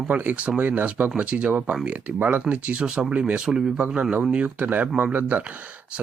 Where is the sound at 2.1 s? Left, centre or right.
Right.